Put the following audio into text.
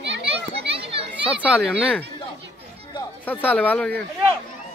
7 साल ही हमने 7 साल वालों ये।